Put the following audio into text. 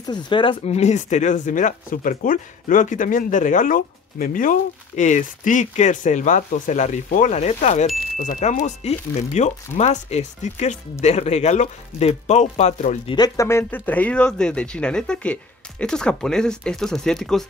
Estas esferas misteriosas. Y mira, super cool. Luego aquí también de regalo me envió stickers. El vato se la rifó, la neta. A ver, lo sacamos y me envió más stickers de regalo de Paw Patrol, directamente traídos desde China. Neta que estos japoneses, estos asiáticos